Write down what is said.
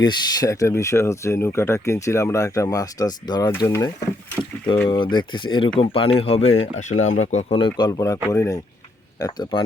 বেশ একটা বিষয় হচ্ছে নৌকাটা কিনছিলাম আমরা একটা মাছ টাছ ধরার জন্যে। তো দেখতেছি এরকম পানি হবে আসলে আমরা কখনোই কল্পনা করি নাই। এত পানি।